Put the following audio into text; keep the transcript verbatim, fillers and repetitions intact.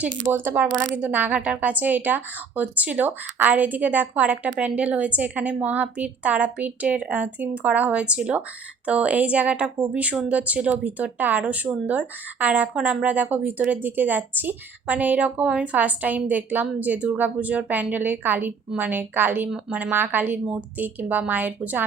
ঠিক বলতে পারবো না, কিন্তু নাঘাটার কাছে এটা হচ্ছিল। আর এদিকে দেখো আর একটা প্যান্ডেল হয়েছে, এখানে মহাপীঠ তারাপীঠের থিম করা হয়েছিল। তো এই জায়গাটা খুবই সুন্দর ছিল, ভিতরটা আরও সুন্দর। আর এখন আমরা দেখো ভিতরের দিকে যাচ্ছি। মানে এরকম আমি ফার্স্ট টাইম দেখলাম যে দুর্গাপুজোর প্যান্ডেলে কালী মানে কালী মানে মা কালীর মূর্তি কিংবা মায়ের পুজো।